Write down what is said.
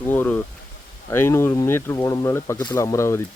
ஒரு 500 மீட்ரு போனோம்னாலே பக்கத்தில் அமராவதி.